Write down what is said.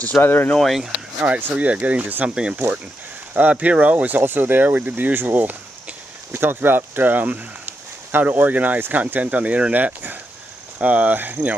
It's rather annoying. All right, so yeah, getting to something important. Piero was also there. We did the usual. We talked about how to organize content on the internet. You know,